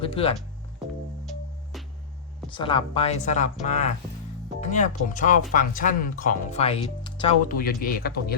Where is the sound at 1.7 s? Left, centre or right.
Centre.